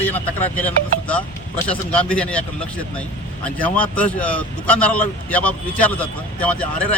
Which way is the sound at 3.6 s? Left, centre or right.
Centre.